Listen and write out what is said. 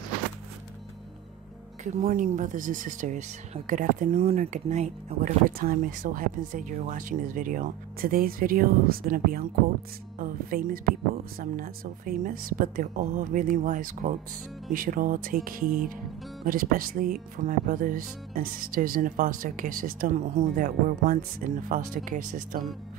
Good morning, brothers and sisters, or good afternoon, or good night, or whatever time it so happens that you're watching this video. Today's video is going to be on quotes of famous people, some not so famous, but they're all really wise quotes. We should all take heed, but especially for my brothers and sisters in the foster care system who that were once in the foster care system.